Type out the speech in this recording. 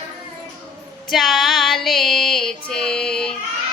ચાલે છે.